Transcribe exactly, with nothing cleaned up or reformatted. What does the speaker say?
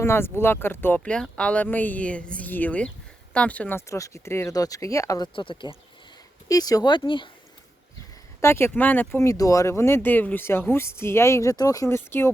У нас була картопля, але ми її з'їли. Там ще у нас трошки три рядочки є, але то таке. І сьогодні, так як в мене помідори, вони, дивлюся, густі, я їх вже трохи листки.